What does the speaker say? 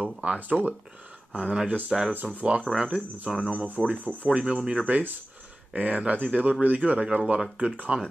I stole it. And then I just added some flock around it. It's on a normal 40 millimeter base, and I think they look really good. I got a lot of good comments.